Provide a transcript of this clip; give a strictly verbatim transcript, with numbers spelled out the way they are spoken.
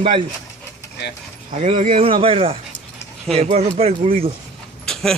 Aquello aquí es una perra. Le puede romper el culito.